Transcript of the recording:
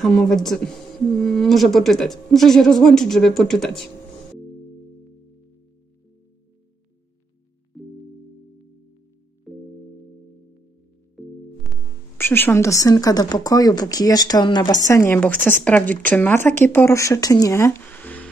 Hamować. Muszę poczytać. Muszę się rozłączyć, żeby poczytać. Przyszłam do synka do pokoju, póki jeszcze on na basenie, bo chcę sprawdzić, czy ma takie Porsche, czy nie.